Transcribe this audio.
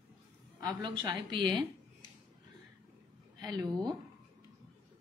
आप लोग चाय पिए? हेलो।